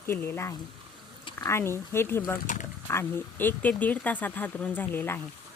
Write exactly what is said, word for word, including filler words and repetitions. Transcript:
केलेलं आहे आणि हे ठिबक आम्ही एक ते दीड तासात हातरून झालेलं आहे.